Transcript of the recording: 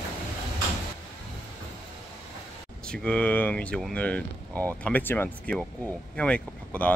지금 이제 오늘 단백질만 두 개 먹고 헤어 메이크업 받고.